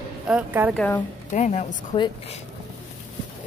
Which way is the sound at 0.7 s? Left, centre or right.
Centre.